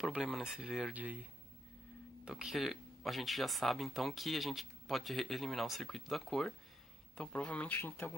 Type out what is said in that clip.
Problema nesse verde aí. Então, que a gente já sabe então que a gente pode eliminar o circuito da cor. Então provavelmente a gente tem algum